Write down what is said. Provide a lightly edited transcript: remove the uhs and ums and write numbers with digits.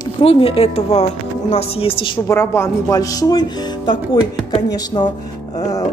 Кроме этого, у нас есть еще барабан небольшой, такой, конечно,